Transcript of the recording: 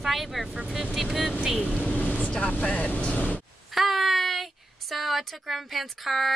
Fiber for Poopty Poopty. Stop it. Hi! So I took Grandma Pan's car.